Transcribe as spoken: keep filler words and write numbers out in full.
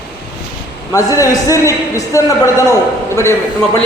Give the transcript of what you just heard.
மஸ்ஜிதை விஸ்தீர்ணி விஸ்தீர்ணப்படுத்தணும். இப்படி நம்ம பள்ளி.